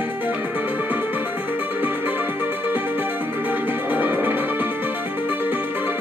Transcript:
(no speech)